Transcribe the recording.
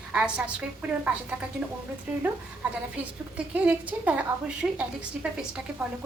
আর subscribe করে আমার পাশে থাকার জন্য অনুরোধ রইল। আর যারা ফেসবুক থেকে দেখছেন তারা অবশ্যই অ্যালেক্স রিপা পেজটাকে ফলো।